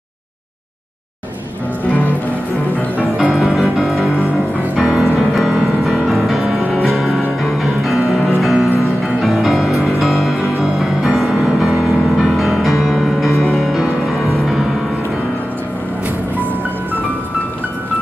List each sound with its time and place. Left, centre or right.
1.9 s music: left
3.7 s music: centre